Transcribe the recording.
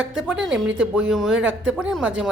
রাখতে পারেন, এমনিতে বইয়ে রাখতে পারেন, মাঝে।